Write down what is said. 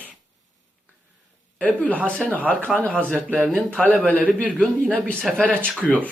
Ebu'l Hasan Harkani Hazretlerinin talebeleri bir gün yine bir sefere çıkıyor.